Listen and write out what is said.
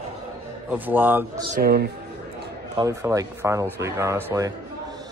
A vlog soon. Probably for like finals week, honestly.